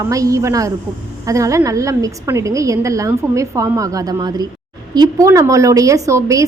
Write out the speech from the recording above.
ஈவனாக இருக்கும். அதனால் நல்லா மிக்ஸ் பண்ணிவிடுங்க, எந்த லம்புமே ஃபார்ம் ஆகாத மாதிரி. இப்போது நம்மளுடைய சோப் பேஸ்.